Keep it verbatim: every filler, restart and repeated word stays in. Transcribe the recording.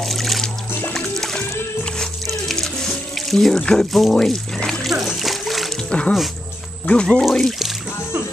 You're a good boy. Good boy.